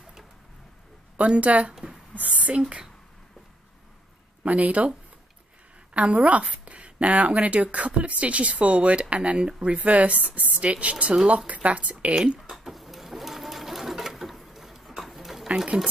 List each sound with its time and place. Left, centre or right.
1.1 s speech: right
1.7 s a sound: centre
2.1 s speech: right
4.4 s speech: right
5.9 s speech: right
12.4 s sewing machine: centre
15.4 s speech: right